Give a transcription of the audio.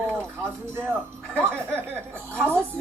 가수인데요. 가수.